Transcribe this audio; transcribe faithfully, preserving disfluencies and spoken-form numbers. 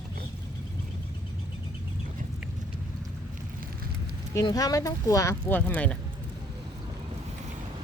กินข้าวไม่ต้องกลัวอะกลัวทำไมล่ะ